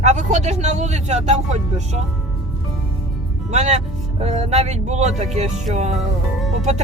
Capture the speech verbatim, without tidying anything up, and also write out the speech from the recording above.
А виходиш на вулицю, а там хоч би що. У мене е, навіть було таке, що по.